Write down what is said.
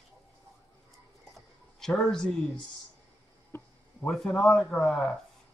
Jerseys with an autograph.